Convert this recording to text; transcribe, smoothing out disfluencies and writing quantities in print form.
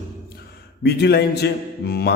બીજી લાઈન છે.